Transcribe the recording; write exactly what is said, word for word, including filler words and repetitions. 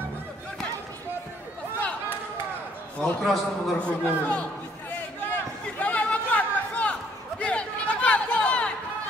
Балл красному Наркунову.